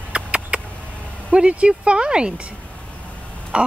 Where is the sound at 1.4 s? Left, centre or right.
Right.